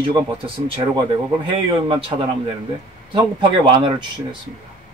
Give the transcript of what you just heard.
2주간 버텼으면 제로가 되고 그럼 해외 유입만 차단하면 되는데 성급하게 완화를 추진했습니다.